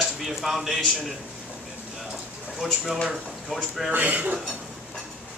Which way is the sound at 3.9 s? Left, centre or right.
Right.